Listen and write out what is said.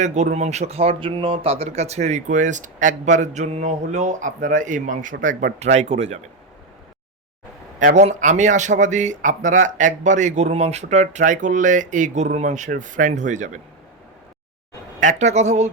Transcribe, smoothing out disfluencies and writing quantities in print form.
গরুর মাংস খাওয়ার জন্য তাদের কাছে রিকোয়েস্ট, একবারের জন্য হলেও আপনারা এই মাংসটা একবার ট্রাই করে যাবেন। এবং আমি আশাবাদী আপনারা একবার এই গরুর মাংসটা ট্রাই করলে এই গরুর মাংসের ফ্রেন্ড হয়ে যাবেন। একটা কথা বলতে।